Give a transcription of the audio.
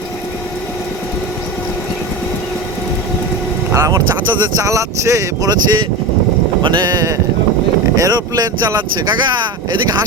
আর আমার চাচা যে চালাচ্ছে, মনে হচ্ছে মানে এরোপ্লেন চালাচ্ছে। কাকা এদিকে।